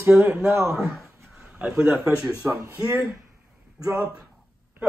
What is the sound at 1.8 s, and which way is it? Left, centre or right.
Speech, centre.